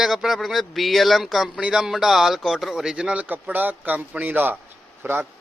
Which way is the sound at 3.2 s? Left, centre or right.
Right.